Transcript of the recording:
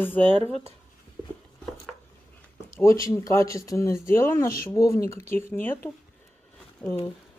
Reserved. Очень качественно сделано, швов никаких нету.